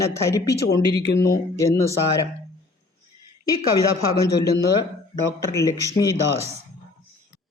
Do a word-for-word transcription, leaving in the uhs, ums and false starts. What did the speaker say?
ധരിപ്പിച്ചു കൊണ്ടിരിക്കുന്നു എന്ന് സാരം. ഈ കവിതാഭാഗം ചൊല്ലുന്നത് ഡോക്ടർ ലക്ഷ്മി ദാസ്.